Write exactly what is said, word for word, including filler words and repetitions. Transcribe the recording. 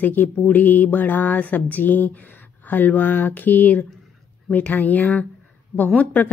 कि पूड़ी, बड़ा, सब्जी, हलवा, खीर, मिठाइयाँ, बहुत प्रकार।